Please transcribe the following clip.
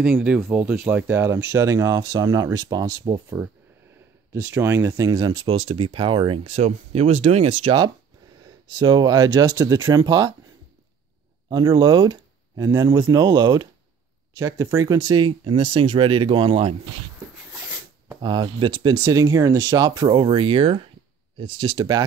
Anything to do with voltage like that, I'm shutting off, so I'm not responsible for destroying the things I'm supposed to be powering. So it was doing its job. So I adjusted the Trimpot under load and then with no load, check the frequency, and this thing's ready to go online. It's been sitting here in the shop for over a year. It's just a